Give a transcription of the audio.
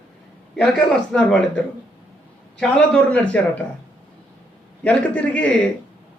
వెనకాల వస్తున్నారు వాళ్ళిద్దరు. చాలా దూరం నడిచారట. వెనక తిరిగి.